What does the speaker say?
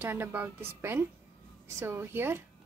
About this pen. So here.